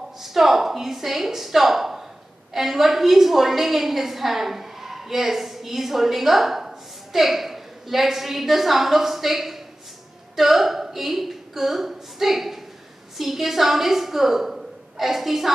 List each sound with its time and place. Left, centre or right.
0.2 s a woman's voice: centre